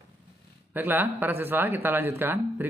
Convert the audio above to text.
Baiklah, para siswa, kita lanjutkan.